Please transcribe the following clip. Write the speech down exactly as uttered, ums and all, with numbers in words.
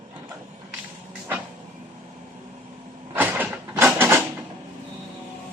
(no speech)